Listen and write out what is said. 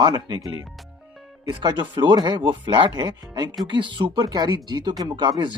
रखने के लिए। इसका जो फ्लोर है वो फ्लैट है एंड क्योंकि सुपर कैरी जीतो के मुकाबले।